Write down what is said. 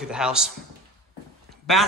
The house. Bath.